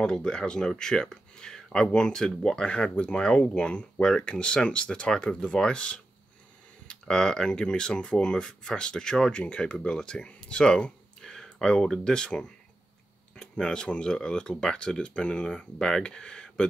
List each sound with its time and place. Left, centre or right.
0.0 s speech: centre